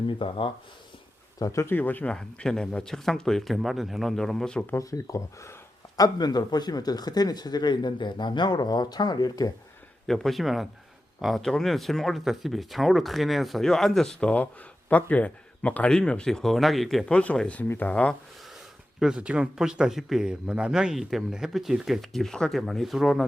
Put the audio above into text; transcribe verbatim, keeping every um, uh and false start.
입니다. 자, 저쪽에 보시면 한편에 뭐 책상도 이렇게 마련해 놓은 이런 모습을 볼 수 있고, 앞면도를 보시면 저 커튼이 쳐져가 있는데 남향으로 창을 이렇게 보시면은 어, 조금 전에 설명 올렸다시피 창호를 크게 내서 요 앉아서도 밖에 뭐 가림이 없이 훤하게 이렇게 볼 수가 있습니다. 그래서 지금 보시다시피 뭐 남향이기 때문에 햇빛이 이렇게 깊숙하게 많이 들어오는.